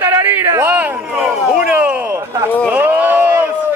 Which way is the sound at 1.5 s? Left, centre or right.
Centre.